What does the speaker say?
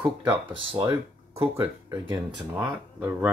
Cooked up a slow cooker again tonight, the